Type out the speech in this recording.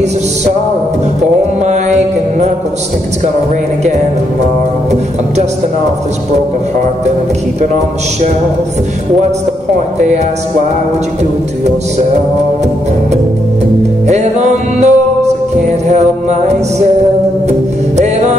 Of sorrow. Oh, my aching knuckles think it's gonna rain again tomorrow. I'm dusting off this broken heart that I'm keeping on the shelf. What's the point, they ask, why would you do it to yourself? Heaven knows I can't help myself. Heaven